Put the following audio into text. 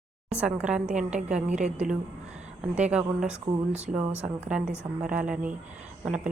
సంక్రాంతి అంటే గంగిరెద్దులు, అంతేకాకుండా స్కూల్స్లో సంక్రాంతి సంబరాలని మన.